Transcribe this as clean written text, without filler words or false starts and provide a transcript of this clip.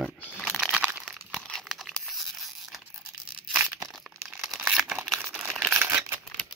Thanks.